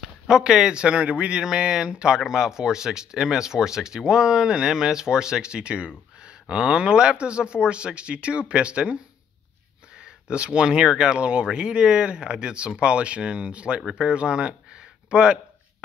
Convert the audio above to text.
Okay, it's Henry the Weedeater Man talking about MS461 and MS462. On the left is a 462 piston. This one here got a little overheated. I did some polishing and slight repairs on it, but